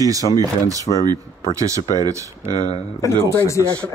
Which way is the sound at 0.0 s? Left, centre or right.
Right.